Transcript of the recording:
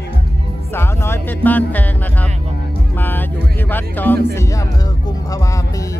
สาวน้อยเพชรบ้านแพงนะครับ มาอยู่ที่วัดจอมศรีอำเภอกุมภวาปี